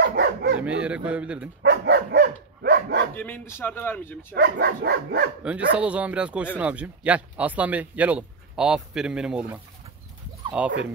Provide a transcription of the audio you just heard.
Yemeği yere koyabilirdin. Yok, yemeğini dışarıda vermeyeceğim. İçeride vereceğim. Önce sal o zaman, biraz koşsun Evet. abicim. Gel Aslan Bey, gel oğlum. Aferin benim oğluma. Aferin.